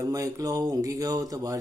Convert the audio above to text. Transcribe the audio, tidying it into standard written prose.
ઘરમાં એકલો હોઉં, ઊંઘી ગયો તો બહાર.